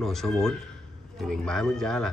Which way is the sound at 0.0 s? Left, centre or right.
Centre.